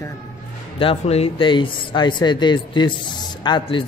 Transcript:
Definitely, I said there's this athletes.